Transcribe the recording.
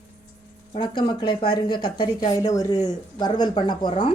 வணக்கம் மக்களை, பாருங்கள், கத்தரிக்காயில் ஒரு வறுவல் பண்ண போகிறோம்.